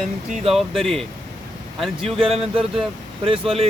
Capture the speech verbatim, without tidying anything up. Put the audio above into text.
त्यांची जबाबदारी आहे आणि जीव गेल्यानंतर ते प्रेसवाले.